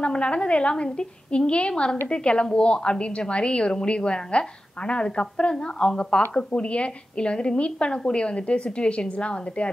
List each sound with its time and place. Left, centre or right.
0.0 s a woman's voice: left